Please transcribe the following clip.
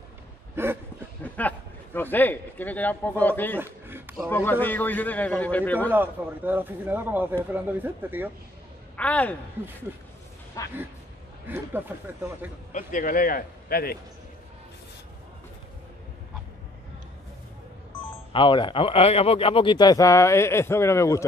No sé, es que me queda un poco así, como diciendo, me Favorito del aficionado, como hace Fernando Vicente, tío. ¡Ah! Está perfecto, Pacheco. Hostia, colega, espérate. Ahora, vamos a quitar eso que no me gusta.